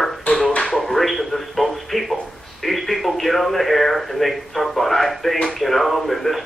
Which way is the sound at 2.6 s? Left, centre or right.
Centre.